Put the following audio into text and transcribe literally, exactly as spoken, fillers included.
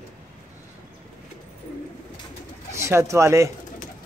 छत वाले।